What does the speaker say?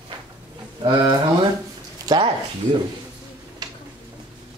Helena, that's you.